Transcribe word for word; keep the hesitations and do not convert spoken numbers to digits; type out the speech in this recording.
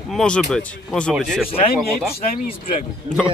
Może być, może być ciepła. Przynajmniej, przynajmniej z brzegu. No.